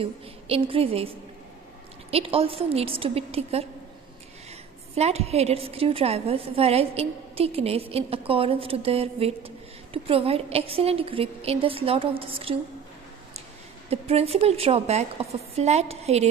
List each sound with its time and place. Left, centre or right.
0.0 s a woman's voice: right
4.9 s a woman's voice: right
13.8 s a woman's voice: right